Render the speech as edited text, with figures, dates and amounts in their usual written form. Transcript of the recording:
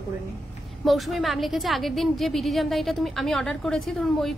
করে নিই। মৌসুমী ম্যাম লিখেছে, আগের দিন যে বিডি জামদানিটা আমি অর্ডার করেছি, ধরুন ওই।